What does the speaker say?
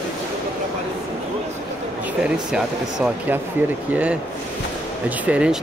Diferenciada, pessoal. Aqui a feira aqui é diferente.